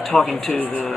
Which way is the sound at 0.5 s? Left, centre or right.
Left.